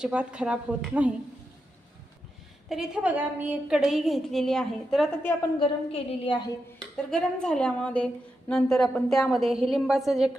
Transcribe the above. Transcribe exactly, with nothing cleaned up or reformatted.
अजिबात खराब होत नाही. तर इथे बघा, मी एक कढई घेतलेली आहे. तर आता ती आपण गरम केलेली आहे. तर गरम झाल्यामध्ये नंतर आपण त्यामध्ये हे लिंबाचं जे